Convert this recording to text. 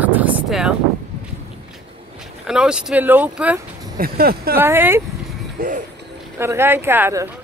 Stijl. En nou is het weer lopen. Waarheen? Naar de Rijnkade.